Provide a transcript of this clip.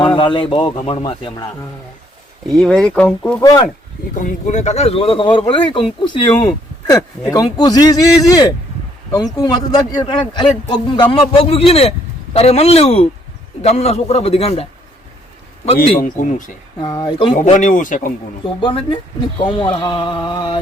મોહનલાલ એ બહુ ઘમંડમાં છે હમણાં. ઈ વેરી કંકુ કોણ? એ કંકુ ને કાકા જો તો ખબર પડે ને, કંકુ સી હું. એ કંકુ C C C કંકુ માથે તાક એ ટાણે અરે પગ ગામમાં પગ મૂકીને તારે મન લેવું, ગામના છોકરા બધી ગાંડા. બધી. કંકુનું છે. હા, એ કંકુ. જોબન એવું છે કંકુનું. ચોબન જ ને એની કમળ. હા.